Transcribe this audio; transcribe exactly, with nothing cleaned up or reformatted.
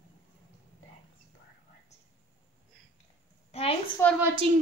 Thanks for watching.